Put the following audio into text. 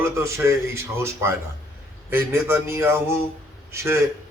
তো সে এই সাহস পায় না। এই নেতানিয়াহু সে